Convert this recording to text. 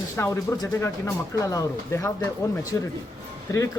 Krishna ಅವರಿಬ್ಬರು ಜೊತೆಗೆ ಹಾಕಿನ ಮಕ್ಕಳಲ್ಲ ಅವರು. They have their own maturity. Trivikram.